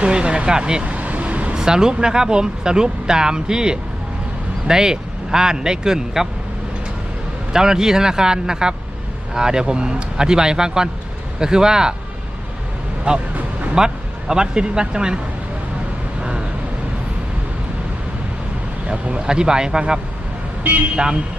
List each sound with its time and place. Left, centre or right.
0.0 s speech: right
0.9 s vehicle: right
1.5 s speech: centre
7.5 s speech: centre
13.1 s speech: right
13.7 s speech: centre
18.9 s speech: right
20.9 s speech: right